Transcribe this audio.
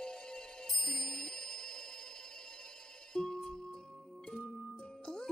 (no speech)